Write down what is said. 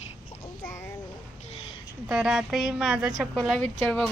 तर आता ही माझा चकोला पिक्चर बघ.